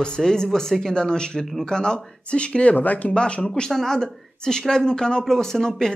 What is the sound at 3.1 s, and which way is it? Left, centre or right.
Speech, left.